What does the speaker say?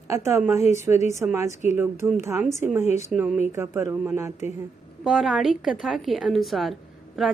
अतः माहेश्वरी समाज के लोग धूमधाम से महेश नवमी का पर्व मनाते हैं। पौराणिक कथा के अनुसार।